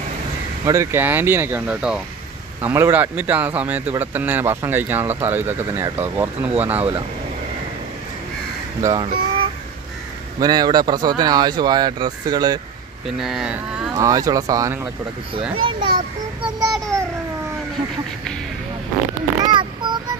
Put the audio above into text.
ഇവിടെ ഒരു ക്യാൻറ്റീനൊക്കെ ഉണ്ട് കേട്ടോ. നമ്മളിവിടെ അഡ്മിറ്റ് ആകുന്ന സമയത്ത് ഇവിടെ തന്നെ ഭക്ഷണം കഴിക്കാനുള്ള സ്ഥലം ഇതൊക്കെ തന്നെയാണ് കേട്ടോ. പുറത്തൊന്നും പോകാനാവില്ല. എന്താണ് പിന്നെ ഇവിടെ പ്രസവത്തിന് ആവശ്യമായ ഡ്രസ്സുകൾ, പിന്നെ ആവശ്യമുള്ള സാധനങ്ങളൊക്കെ ഇവിടെ കിട്ടുവേ.